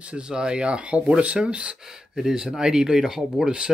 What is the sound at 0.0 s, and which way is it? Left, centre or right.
Speech, right.